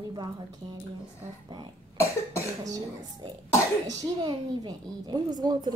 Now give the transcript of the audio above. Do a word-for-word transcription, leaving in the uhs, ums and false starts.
We brought her candy and stuff back because she was sick. And she didn't even eat it. We was going to the